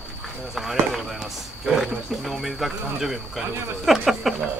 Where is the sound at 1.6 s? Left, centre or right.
Centre.